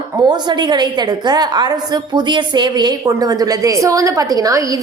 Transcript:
மோசடிகளை தடுக்க அரசு புதிய சேவையை கொண்டு வந்துள்ளது. ஸோ வந்து பாத்தீங்கன்னா இது